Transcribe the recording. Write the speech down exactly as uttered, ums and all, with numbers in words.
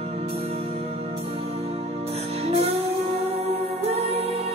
No way.